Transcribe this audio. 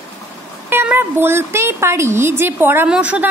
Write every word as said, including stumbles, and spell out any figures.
আমরা বলতেই পারি যে পরামর্শদান।